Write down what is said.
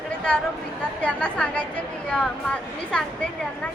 दारू पितात त्यांना सांगायचं की मी सांगते त्यांना.